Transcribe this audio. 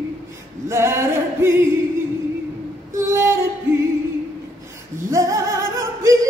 Let it be, let it be, let it be.